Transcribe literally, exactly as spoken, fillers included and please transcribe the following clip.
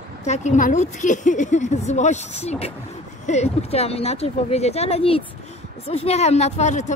Taki malutki złościk. Chciałam inaczej powiedzieć, ale nic. Z uśmiechem na twarzy to.